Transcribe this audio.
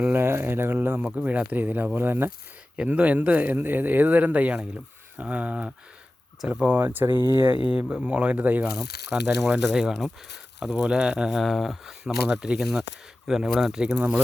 ഇലകളിൽ നമുക്ക് വീഴാത്ത രീതിയിൽ. അതുപോലെ തന്നെ എന്ത് എന്ത് എന്ത് ഏത് തരം തൈയാണെങ്കിലും, ചിലപ്പോൾ ചെറിയ ഈ മുളകിന്റെ തൈ കാണും, കാന്താരി മുളകിന്റെ തൈ കാണും. അതുപോലെ നമ്മൾ നട്ടിരിക്കുന്ന ഇതാണ് ഇവിടെ നട്ടിരിക്കുന്ന നമ്മൾ.